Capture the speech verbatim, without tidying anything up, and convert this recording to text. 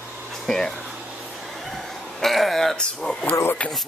Yeah. That's what we're looking for.